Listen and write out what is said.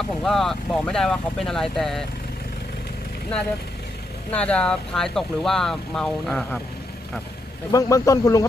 ผมก็บอกไม่ได้ว่าเขาเป็นอะไรแต่ น่าจะพายตกหรือว่าเมาเนี่ย ครับ ครับ เบื้องต้นคุณลุงเขา